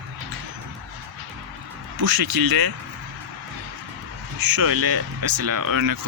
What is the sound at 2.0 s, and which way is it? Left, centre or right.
Speech, right.